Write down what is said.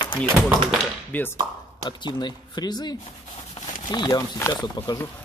Не используется без активной фрезы. И я вам сейчас вот покажу,